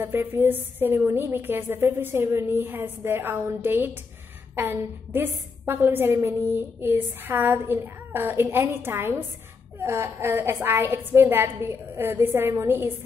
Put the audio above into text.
Previous ceremony, because the previous ceremony has their own date, and this Pakelem ceremony is held in any times. As I explained that this ceremony is